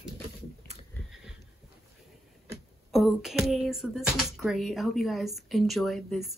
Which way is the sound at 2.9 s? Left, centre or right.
Centre.